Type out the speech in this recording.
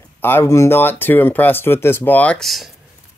I'm not too impressed with this box.